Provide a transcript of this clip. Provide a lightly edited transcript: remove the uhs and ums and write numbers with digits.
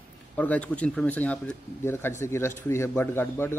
और गाइज कुछ इन्फॉर्मेशन यहाँ पर दे रखा है, जैसे कि रस्ट फ्री है, बर्ड गार्ड।